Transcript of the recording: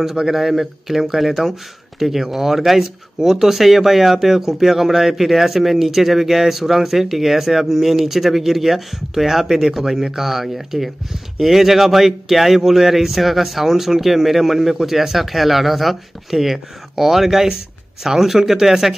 वगैरह है, मैं क्लेम कर लेता हूँ, ठीक है। और गाइस वो तो सही है भाई, यहाँ पे खुफिया कमरा है। फिर ऐसे मैं नीचे जब गया है सुरंग से, ठीक है, ऐसे अब मैं नीचे जब गिर गया तो यहाँ पे देखो भाई मैं कहाँ आ गया, ठीक है। ये जगह भाई क्या ही बोलो यार, इस जगह का साउंड सुन के मेरे मन में कुछ ऐसा ख्याल आ रहा था, ठीक है। और गाइस साउंड सुन के तो ऐसा।